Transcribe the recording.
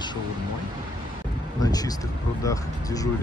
Шаурмой. На чистых прудах дежурит.